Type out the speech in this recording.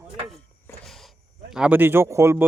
આ બધી જો ખોલ.